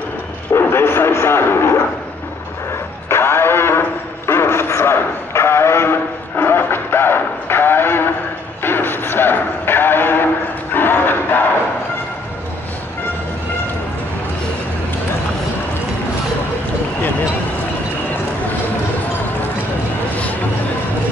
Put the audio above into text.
Und deshalb sagen wir, kein Impfzwang, kein Lockdown, kein Impfzwang, kein Lockdown. Bien, bien.